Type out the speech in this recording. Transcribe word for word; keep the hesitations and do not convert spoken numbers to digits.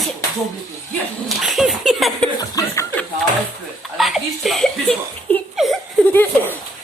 Dobry pies, bierz go. Bierz go. Dawaj, ale zniszczy wam, bierz go.